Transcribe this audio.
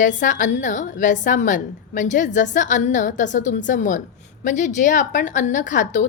जैसा अन्न वैसा मन, म्हणजे जसं अन्न तसं तुमचं मन. म्हणजे जे आपण अन्न खातो.